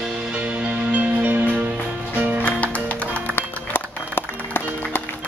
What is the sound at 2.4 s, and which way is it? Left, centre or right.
Music, left.